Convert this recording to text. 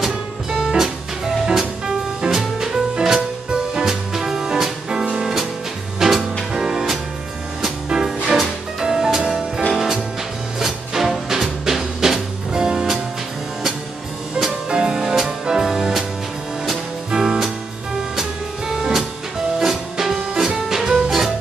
(no speech)